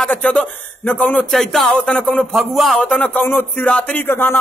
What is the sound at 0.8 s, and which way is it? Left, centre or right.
Speech, left.